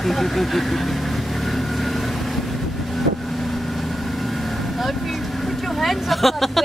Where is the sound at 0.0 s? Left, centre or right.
Centre.